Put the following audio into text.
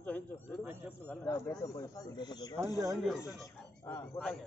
जाओ, बेसो, बेसो, बेसो।